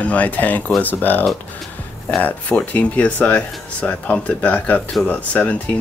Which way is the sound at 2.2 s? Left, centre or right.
Left.